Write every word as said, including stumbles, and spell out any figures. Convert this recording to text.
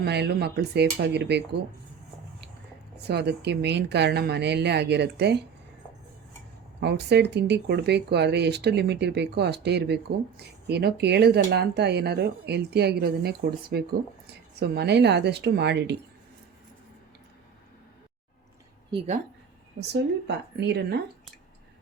ಮನೆಯಲ್ಲೂ ಮಕ್ಕಳು ಸೇಫಾಗಿರಬೇಕು. ಸೊ ಅದಕ್ಕೆ ಮೇನ್ ಕಾರಣ ಮನೆಯಲ್ಲೇ ಆಗಿರುತ್ತೆ. ಔಟ್ಸೈಡ್ ತಿಂಡಿ ಕೊಡಬೇಕು, ಆದರೆ ಎಷ್ಟು ಲಿಮಿಟ್ ಇರಬೇಕೋ ಅಷ್ಟೇ ಇರಬೇಕು. ಏನೋ ಕೇಳಿದ್ರಲ್ಲ ಅಂತ ಏನಾದ್ರು ಹೆಲ್ತಿಯಾಗಿರೋದನ್ನೇ ಕೊಡಿಸ್ಬೇಕು. ಸೊ ಮನೇಲಿ ಆದಷ್ಟು ಮಾಡಿಡಿ. ಈಗ ಸ್ವಲ್ಪ ನೀರನ್ನು.